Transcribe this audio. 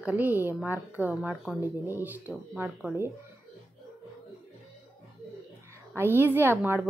ಅಲ್ಲಿ ಮಾರ್ಕ್ ಮಾಡ್ಕೊಂಡಿದ್ದೀನಿ. ಇಷ್ಟು ಮಾಡ್ಕೊಳ್ಳಿ, ಈಸಿಯಾಗಿ ಮಾಡ್ಬೋದು.